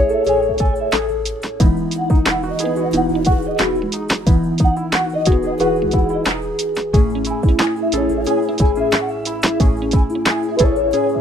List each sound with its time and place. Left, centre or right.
2.9 s music: centre
7.4 s music: centre